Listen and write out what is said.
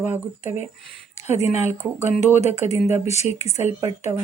ವಾಗುತ್ತವೆ. 14. ಗಂಧೋದಕದಿಂದ ಅಭಿಷೇಕಿಸಲ್ಪಟ್ಟವನು.